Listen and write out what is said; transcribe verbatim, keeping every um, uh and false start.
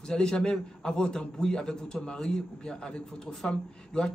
Vous n'allez jamais avoir d'embrouille avec votre mari ou bien avec votre femme. Il y aura